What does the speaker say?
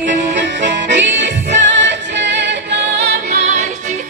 I sad će domaćica.